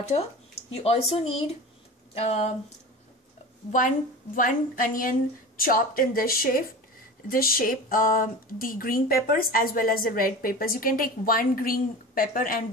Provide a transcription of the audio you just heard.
You also need one onion chopped in this shape, the green peppers as well as the red peppers. You can take one green pepper and